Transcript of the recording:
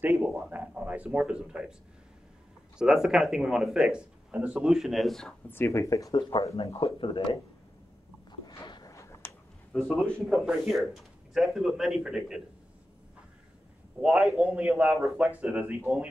Stable on that, on isomorphism types. So that's the kind of thing we want to fix. And the solution is, let's see if we fix this part and then quit for the day. The solution comes right here, exactly what Mehdi predicted. Why only allow reflexive as the only